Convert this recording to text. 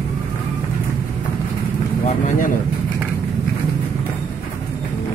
Warnanya loh.